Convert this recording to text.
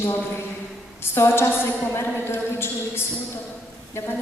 Добрий. З того часу, як помер мій дорогий чоловік Смуток, для мене.